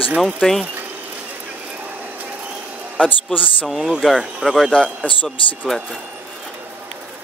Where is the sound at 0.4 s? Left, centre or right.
Centre.